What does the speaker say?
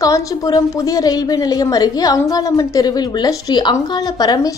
காஞ்சிபுரம் புதிய ரயில்வே நிலையம் அருகே அங்காளம்மன் தெருவில் உள்ள ஸ்ரீ அங்காள.